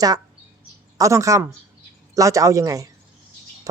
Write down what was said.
จะเอาทองคำเราจะเอายังไง